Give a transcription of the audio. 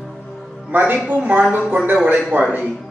மதிப்பும் மாண்பும் கொண்ட உழைப்பாளி.